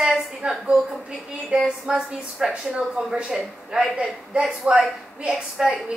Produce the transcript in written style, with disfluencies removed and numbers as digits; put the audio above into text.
Did not go completely, there must be fractional conversion, right? That's why we expect we